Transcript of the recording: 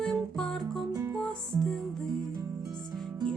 Парком постеливсь.